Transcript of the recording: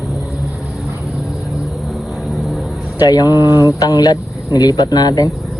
Ito yung tanglad, nilipat natin.